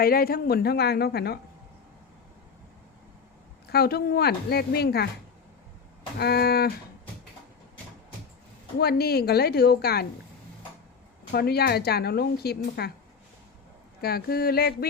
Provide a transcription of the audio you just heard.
ได้ทั้งบนทั้งล่างเนาะค่ะเนาะ เข้าทุกงวดเลขวิ่งค่ะ งวดนี้ก็เลยถือโอกาส ขออนุญาตอาจารย์เอาลงคลิปนะคะ ก็คือเลขวิ่ง